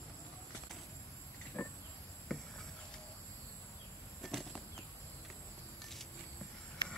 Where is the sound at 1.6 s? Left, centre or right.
Left.